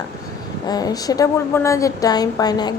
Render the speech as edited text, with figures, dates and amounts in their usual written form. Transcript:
সেটা বলবো না যে টাইম পাই না।